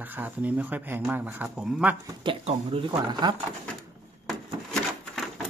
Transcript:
ราคาตัวนี้ไม่ค่อยแพงมากนะครับผมมาแกะกล่องมาดูดีกว่านะครับ